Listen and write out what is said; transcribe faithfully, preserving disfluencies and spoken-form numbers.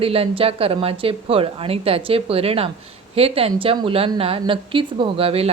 वडिलांच्या कर्माचे फळ आणि त्याचे परिणाम हे त्यांच्या मुलांना नक्कीच भोगावे लागतात.